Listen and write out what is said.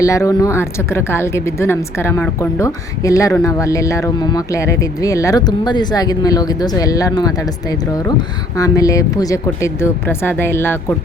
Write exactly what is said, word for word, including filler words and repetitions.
ಎಲ್ಲರೂ ಅರ್ಚಕರ ಕಾಲಿಗೆ ಬಿದ್ದು ನಮಸ್ಕಾರ ಮಾಡಿಕೊಂಡು ಎಲ್ಲರೂ ನಾವು ಅಲ್ಲೆಲ್ಲರೂ ಮೊಮ್ಮಕ್ಳು ಯಾರ್ಯಾರು ಇದ್ವಿ, ಎಲ್ಲರೂ ತುಂಬ ದಿವಸ ಆಗಿದ್ಮೇಲೆ ಹೋಗಿದ್ದು. ಸೊ ಎಲ್ಲರನ್ನೂ ಮಾತಾಡಿಸ್ತಾ ಇದ್ರು ಅವರು. ಆಮೇಲೆ ಪೂಜೆ ಕೊಟ್ಟಿದ್ದು ಪ್ರಸಾದ ಎಲ್ಲ ಕೊಟ್ಟು.